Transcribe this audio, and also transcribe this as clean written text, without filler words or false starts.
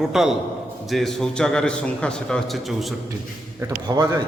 Total যে শৌচাগারের সংখ্যা সেটা হচ্ছে 64। এটা ভাবা যায়?